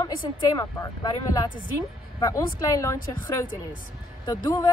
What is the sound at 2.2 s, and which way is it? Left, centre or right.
Speech, centre.